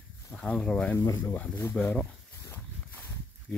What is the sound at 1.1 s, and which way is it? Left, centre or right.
Speech, left.